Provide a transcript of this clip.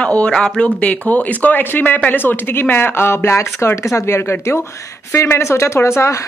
और आप लोग देखो इसको। एक्चुअली मैं पहले सोची थी कि मैं ब्लैक स्कर्ट के साथ वेयर करती हूँ, फिर मैंने सोचा थोड़ा सा।